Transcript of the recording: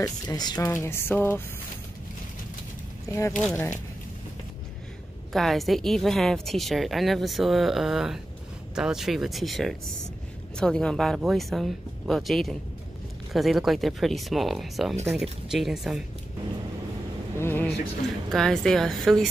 And strong and soft. They have all of that. Guys, they even have t-shirt. I never saw a Dollar Tree with t-shirts. I'm totally gonna buy the boy some. Well, Jaden. Because they look like they're pretty small. So I'm gonna get Jaden some. Guys, they are Philly.